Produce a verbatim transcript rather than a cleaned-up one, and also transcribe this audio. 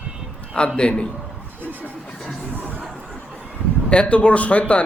আর দেয় নেই। এত বড় শয়তান।